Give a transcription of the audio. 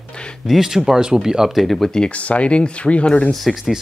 These two bars will be updated with the exciting 360